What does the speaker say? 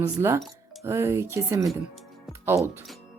Ay, kesemedim. Oldu.